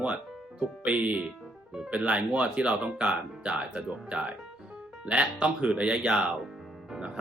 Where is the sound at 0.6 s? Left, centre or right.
Right.